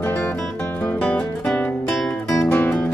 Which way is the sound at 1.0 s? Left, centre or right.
Centre.